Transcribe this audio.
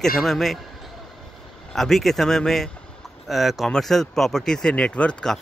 अभी के समय में कॉमर्शियल प्रॉपर्टी से नेटवर्थ काफ़ी।